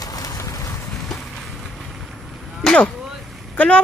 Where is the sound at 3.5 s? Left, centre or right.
Centre.